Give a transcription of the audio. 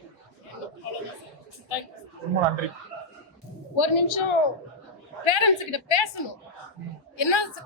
எண்ணம். அவ்வளோதான் sir. Thank you. ரொம்ப நன்றி. ஒரு நிமிஷம் பேரண்ட்ஸ் கிட்ட பேசணும். என்ன?